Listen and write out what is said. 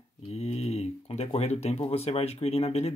E com o decorrer do tempo você vai adquirindo habilidade.